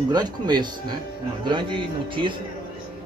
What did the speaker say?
Um grande começo, né? Uma grande notícia.